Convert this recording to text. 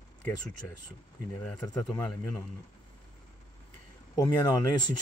Che è successo. Quindi aveva trattato male mio nonno o mia nonna. Io sinceramente.